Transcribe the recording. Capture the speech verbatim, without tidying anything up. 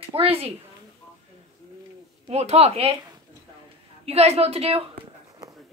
Where is he? Won't talk, eh? You guys know what to do.